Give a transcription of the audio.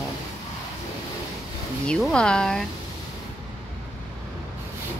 You are.